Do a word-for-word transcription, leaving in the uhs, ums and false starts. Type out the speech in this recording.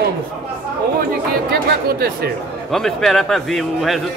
Onde que, que vai acontecer? Vamos esperar para ver o resultado.